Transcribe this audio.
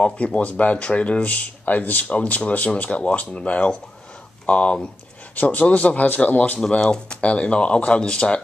People as bad traders. I'm just gonna assume it's got lost in the mail. So this stuff has gotten lost in the mail, and you know, I'm kind of just